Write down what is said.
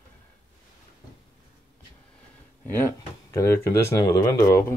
Yeah, got air conditioning with the window open.